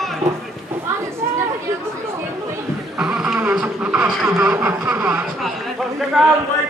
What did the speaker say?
The referee has requested the floodlights.